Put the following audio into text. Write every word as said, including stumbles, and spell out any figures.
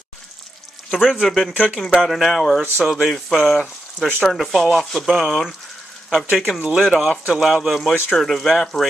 The ribs have been cooking about an hour, so they've uh, they're starting to fall off the bone. I've taken the lid off to allow the moisture to evaporate.